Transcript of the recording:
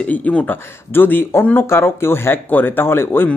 এই ইমোটা যদি অন্য কারো কেউ হ্যাক করে তাহলে ওই